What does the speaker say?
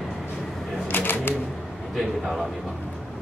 Ya, sejauh ini itu yang kita alami, Pak.